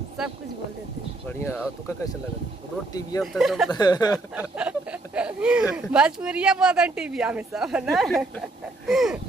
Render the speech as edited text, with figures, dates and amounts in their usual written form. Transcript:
सब कुछ बोल देते हैं। बढ़िया। और तुका कैसे लगत रोज टीवी में तो? भोजपुरिया बोलते टीवी में सब है ना।